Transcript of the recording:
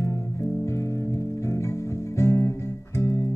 (no speech)